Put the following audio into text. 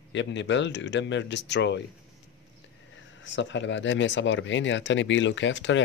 يبني build، يدمر destroy. الصفحة اللي بعدها 147، يعتني بيه look after.